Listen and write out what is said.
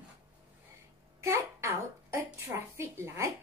Cut out a traffic light.